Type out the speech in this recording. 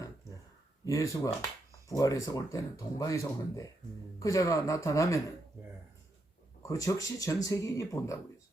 예수가 부활해서 올 때는 동방에서 오는데 그자가 나타나면은 그 즉시 전 세계인이 본다고 그랬어.